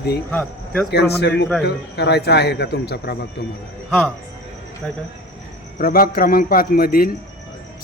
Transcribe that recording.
हा, त्याचप्रमाणे एक कॅन्सरमुक्त राहील. करायचा आहे का तुमचा प्रभाग तुम्हाला? हां, काय काय? प्रभाग क्रमांक 5 मधील.